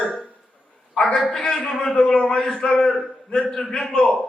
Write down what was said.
আগের থেকেই জমিয়তে উলামায়ে ইসলামের নেতৃবৃন্দ।